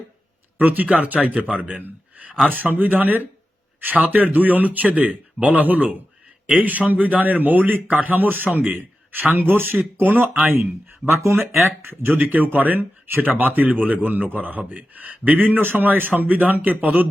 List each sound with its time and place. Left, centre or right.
0.6 s a man's voice: right